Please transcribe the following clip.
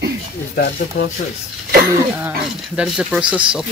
Is that the process? That is the process of.